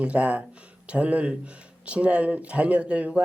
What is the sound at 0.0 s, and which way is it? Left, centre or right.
Speech, right.